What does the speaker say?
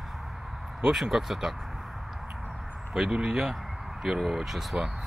В общем, как-то так. Пойду ли я 1 числа?